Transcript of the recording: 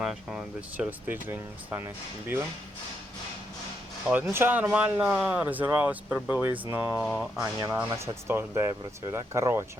Знаю, що воно десь через тиждень стане білим. От, нічого, нормально, розірвалось приблизно. А, ні, надо почати з того, де я працюю, да? Короче.